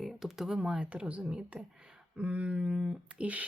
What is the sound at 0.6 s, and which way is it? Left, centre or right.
Speech, centre.